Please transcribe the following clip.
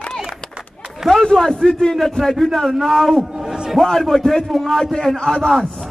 Those who are sitting in the tribunal now, who Advocate Mongake and others.